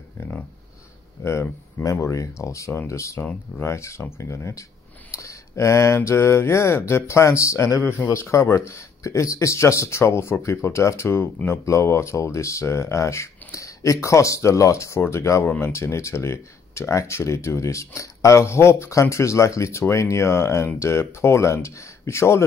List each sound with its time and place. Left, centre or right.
1.2 s speech: left